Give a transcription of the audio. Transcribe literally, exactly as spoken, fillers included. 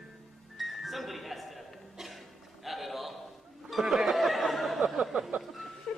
Somebody has to have it all.